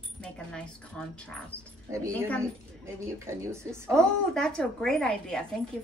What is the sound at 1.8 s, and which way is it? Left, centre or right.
Speech, centre.